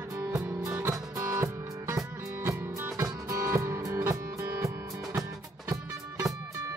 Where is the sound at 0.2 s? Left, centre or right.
Right.